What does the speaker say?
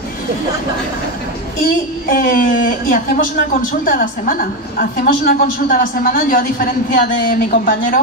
Y hacemos una consulta a la semana. Hacemos una consulta a la semana. Yo, a diferencia de mi compañero,